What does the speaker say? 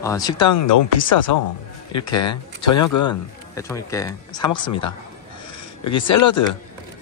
식당 너무 비싸서 이렇게 저녁은 대충 이렇게 사 먹습니다. 여기 샐러드.